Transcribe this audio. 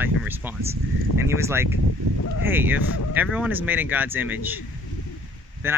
Life in response. And he was like, hey, if everyone is made in God's image, then